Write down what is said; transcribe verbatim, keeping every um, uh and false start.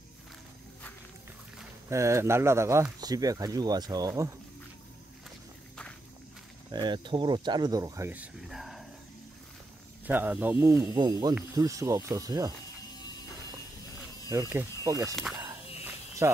에, 날라다가 집에 가지고 가서 에, 톱으로 자르도록 하겠습니다. 자, 너무 무거운 건 들 수가 없어서요. 이렇게 뻐겠습니다. 자.